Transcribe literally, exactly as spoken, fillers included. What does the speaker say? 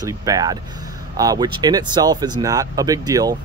Bad, uh, which in itself is not a big deal.